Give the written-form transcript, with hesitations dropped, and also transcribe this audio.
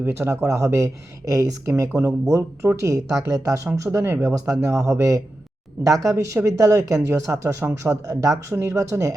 বিবেচনা করা হবে। এই স্কিমে কোনো ভুল ত্রুটি থাকলে তা সংশোধনের ব্যবস্থা নেওয়া হবে। ঢাকা বিশ্ববিদ্যালয় কেন্দ্রীয় ছাত্র সংসদ ডাকসু নির্বাচনে।